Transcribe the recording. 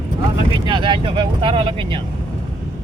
હા, લગી છે. આજ તો ભાઈ ઉતારો લગી.